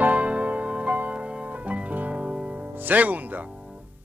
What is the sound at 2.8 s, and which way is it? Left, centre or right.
Speech, right.